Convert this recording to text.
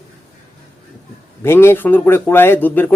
ভেঙে সুন্দর করে কোড়ায় দুধ বের করে।